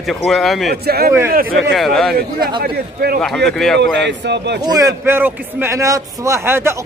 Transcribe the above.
خويا امين بخير هاني، الله يحفظك ليا خويا امين. خويا ال perroquet سمعنا هاد الصباح هذا.